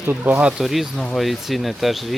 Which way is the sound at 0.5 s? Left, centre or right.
Centre.